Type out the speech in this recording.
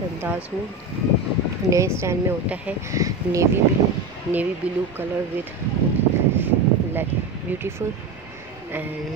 अंदाज में नए स्टाइल में होता है। Navy blue colour with like beautiful and।